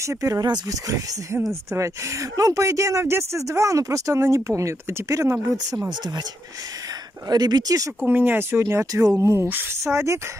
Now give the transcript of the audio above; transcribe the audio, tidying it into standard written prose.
Вообще первый раз будет кровь из вены сдавать. Ну, по идее, она в детстве сдавала, но просто она не помнит. А теперь она будет сама сдавать. Ребятишек у меня сегодня отвел муж в садик.